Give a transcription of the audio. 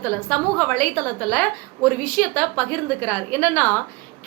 சமூக வலைதளத்துல ஒரு விஷயத்தை பகிர்ந்துக்கிறார். என்னன்னா,